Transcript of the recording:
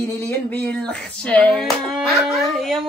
ليا نبين الخشاي. هي.